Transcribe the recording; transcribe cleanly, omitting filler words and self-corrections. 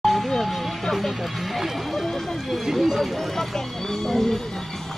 レアの子供たち。